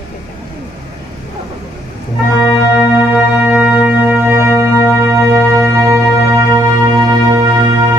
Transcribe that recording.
(no speech)